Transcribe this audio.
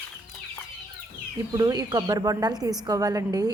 ఇప్పుడు ఈ కొబ్బరి బొండాలు తీసుకోవాలండి.